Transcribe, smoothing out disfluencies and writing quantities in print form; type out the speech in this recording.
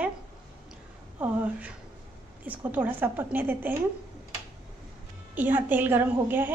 और इसको थोड़ा सा पकने देते हैं। यहाँ तेल गरम हो गया है।